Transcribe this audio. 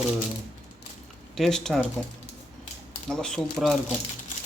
ஒரு டேஸ்ட்டாக இருக்கும், நல்லா சூப்பராக இருக்கும்.